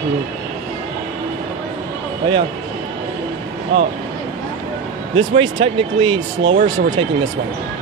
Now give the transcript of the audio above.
Oh yeah. Oh. This way's technically slower, so we're taking this way.